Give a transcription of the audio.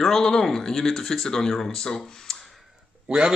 You're all alone and you need to fix it on your own. So we have